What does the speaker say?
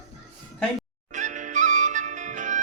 Thank.